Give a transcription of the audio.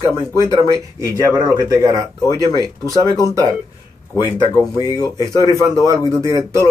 Encuéntrame y ya verás lo que te gana. Óyeme, ¿tú sabes contar? Cuenta conmigo. Estoy rifando algo y tú tienes todo.